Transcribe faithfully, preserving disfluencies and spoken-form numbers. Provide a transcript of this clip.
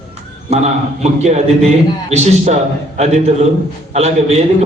మన ముఖ్య అతిథి, విశిష్ట అతిథులు, అలాగే వేదిక.